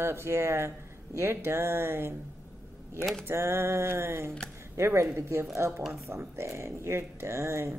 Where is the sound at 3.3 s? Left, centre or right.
Right.